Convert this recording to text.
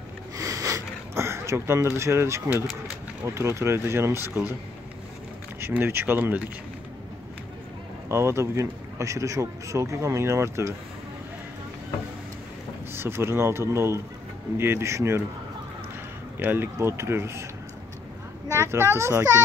Çoktandır dışarıya çıkmıyorduk. Otur otur evde canımız sıkıldı. Şimdi bir çıkalım dedik. Hava da bugün aşırı çok soğuk yok ama yine var tabi. Sıfırın altında oldu diye düşünüyorum. Geldik bir oturuyoruz. Etrafta sakin.